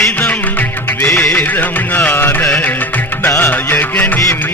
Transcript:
வேதம் ஆன நாயகனின்.